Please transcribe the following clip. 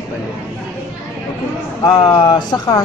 Balon. Okay. Sa